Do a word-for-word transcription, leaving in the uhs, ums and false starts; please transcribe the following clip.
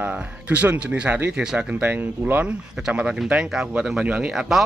Dusun Jenisari, Desa Genteng Kulon, Kecamatan Genteng, Kabupaten Banyuwangi, atau